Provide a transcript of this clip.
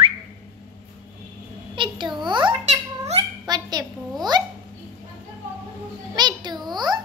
Mittu, Fatehpur, Mittu.